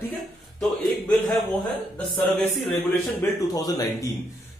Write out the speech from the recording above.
ठीक है, तो एक बिल है वो है the surrogacy regulation bill 2019।